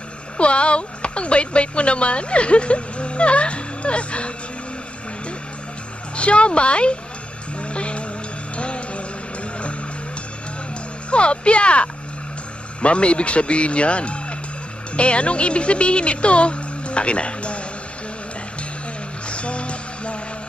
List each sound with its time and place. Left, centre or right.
0.4 s speech: left
6.1 s speech: left
7.5 s vehicle: left
8.5 s music: left
11.1 s speech: left
19.2 s music: left